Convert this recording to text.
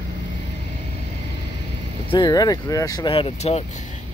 But theoretically, I should have had a tuck.